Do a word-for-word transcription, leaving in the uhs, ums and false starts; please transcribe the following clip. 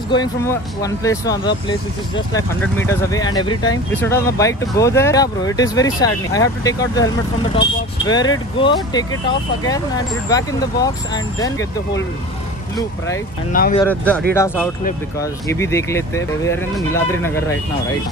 Going from one place to another place which is just like one hundred meters away, and every time we sit on the bike to go there, yeah bro, it is very sad. I have to take out the helmet from the top box, wear it, go, take it off again and put it back in the box and then get the whole loop, right? And now we are at the Adidas outlet because ye bhi dekh lete. We are in the Niladri Nagar right now, right?